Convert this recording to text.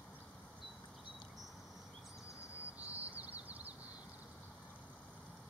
(no speech)